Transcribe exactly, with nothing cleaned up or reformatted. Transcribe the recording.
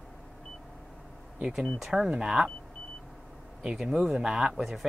You can turn the map. You can move the map with your finger.